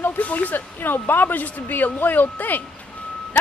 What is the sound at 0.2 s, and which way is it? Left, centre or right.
Speech, left.